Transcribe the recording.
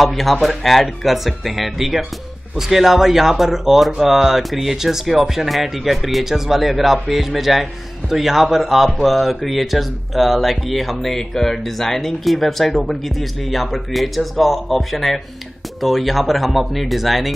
आप यहाँ पर ऐड कर सकते हैं, ठीक है। उसके अलावा यहाँ पर और क्रिएचर्स के ऑप्शन हैं, ठीक है। क्रिएचर्स वाले अगर आप पेज में जाएं तो यहाँ पर आप क्रिएचर्स लाइक ये हमने एक डिज़ाइनिंग की वेबसाइट ओपन की थी, इसलिए यहाँ पर क्रिएचर्स का ऑप्शन है। तो यहाँ पर हम अपनी डिज़ाइनिंग